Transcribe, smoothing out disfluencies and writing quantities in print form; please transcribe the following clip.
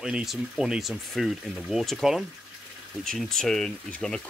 Uneaten food in the water column, which in turn is going to